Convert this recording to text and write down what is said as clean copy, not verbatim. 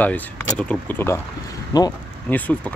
Ставить эту трубку туда. Но не суть пока.